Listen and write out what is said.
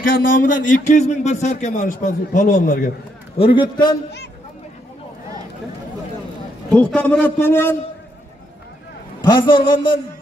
Nomidan 200 ming bir sarka mana shu polvonlarga. Urgutdan To'xtamurod polvon, Pazorg'ondan.